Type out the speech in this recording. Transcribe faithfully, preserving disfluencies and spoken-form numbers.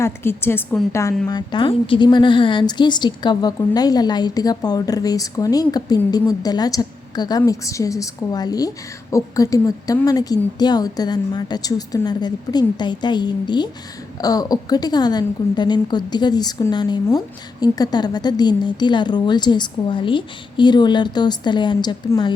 అతికిచ్చేసుకుంటా అనమాట. ఇంక ఇది మన హ్యాండ్స్కి స్టిక్ అవ్వకుండా ఇలా లైట్గా పౌడర్ వేసుకొని ఇంకా పిండి ముద్దలా చక్కగా మిక్స్ చేసేసుకోవాలి. ఒక్కటి మొత్తం మనకి ఇంతే అవుతుంది అనమాట. చూస్తున్నారు కదా, ఇప్పుడు ఇంత అయితే అయ్యింది. ఒక్కటి కాదనుకుంటా, నేను కొద్దిగా తీసుకున్నానేమో. ఇంకా తర్వాత దీన్ని అయితే ఇలా రోల్ చేసుకోవాలి. ఈ రోలర్తో వస్తలే అని చెప్పి మళ్ళీ.